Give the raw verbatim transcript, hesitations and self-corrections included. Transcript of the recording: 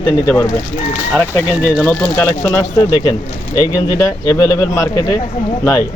নিতে পারবে। আর একটা গেঞ্জি, এই যে নতুন কালেকশন আসছে দেখেন, এই গেঞ্জিটা অ্যাভেলেবেল মার্কেটে নাই।